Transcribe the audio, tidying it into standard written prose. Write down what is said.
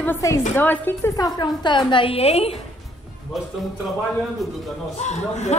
Vocês dois, o que que vocês estão aprontando aí, hein? Nós estamos trabalhando, Duda. Nós não.